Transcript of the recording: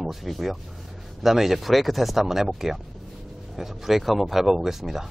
모습이고요. 그 다음에 이제 브레이크 테스트 한번 해볼게요. 그래서 브레이크 한번 밟아 보겠습니다.